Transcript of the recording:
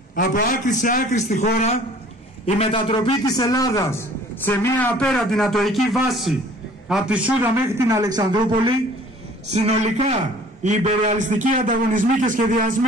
Από άκρη σε άκρη στη χώρα, η μετατροπή της Ελλάδας σε μια απέραντη νατοική βάση από τη Σούδα μέχρι την Αλεξανδρούπολη, συνολικά οι ιμπεριαλιστικοί ανταγωνισμοί και σχεδιασμοί.